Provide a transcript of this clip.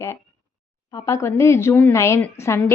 பாப்பாவுக்கு வந்து June 9 Sunday.